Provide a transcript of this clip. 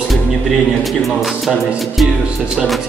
После внедрения активного социальных сетей.